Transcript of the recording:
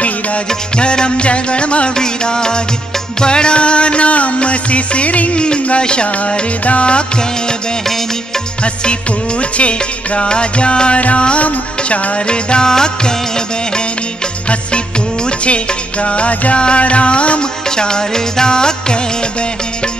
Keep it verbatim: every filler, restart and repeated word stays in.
विराज धर्म जगड़ मा विराज। बड़ा नाम सिसरिंगा शारदा के बहनी। हसी पूछे राजा राम शारदा के बहनी। हसी पूछे राजा राम शारदा के बहनी।